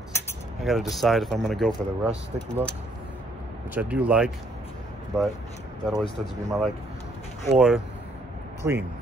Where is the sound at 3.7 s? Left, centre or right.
Centre.